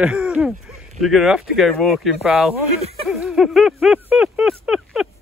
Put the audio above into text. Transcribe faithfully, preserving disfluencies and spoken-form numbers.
You're gonna have to go walking, pal.